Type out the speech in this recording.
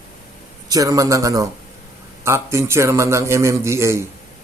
Chairman ng ano, acting chairman ng MMDA.